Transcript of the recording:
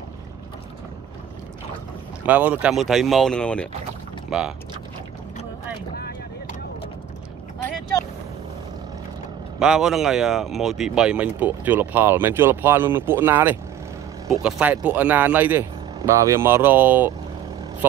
បាទបងចាំមើលត្រីម៉ោងហ្នឹងនេះបាទ មើលអីហើយចូល បាទបងហ្នឹងហើយមួយទី3មិញពួកជលផលមិនជលផលនឹងពួកណាទេពួកកសែតពួកអាណាណីទេបាទវាមករ